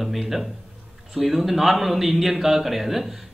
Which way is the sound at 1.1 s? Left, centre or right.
Centre.